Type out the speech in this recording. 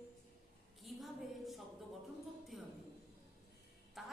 কিভাবে শব্দ গঠন করতে হবে তা।